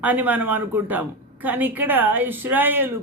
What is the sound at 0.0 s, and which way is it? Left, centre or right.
Speech, centre.